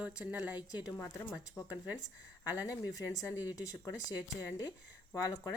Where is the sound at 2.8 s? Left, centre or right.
Left.